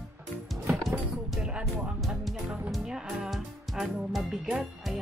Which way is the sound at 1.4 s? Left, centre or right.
Centre.